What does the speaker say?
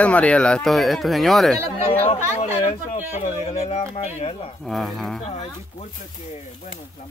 Mariela, estos señores. No, por eso, pero dígale a la Mariela. Ajá. Ay, disculpe que, bueno, la